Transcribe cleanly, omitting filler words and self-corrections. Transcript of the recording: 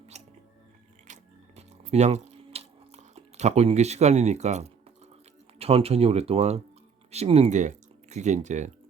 그냥 갖고 있는 게 시간이니까 천천히 오랫동안 씹는 게 그게 이제.